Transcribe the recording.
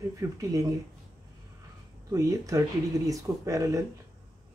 50 लेंगे तो ये 30 डिग्री इसको पैरेलल।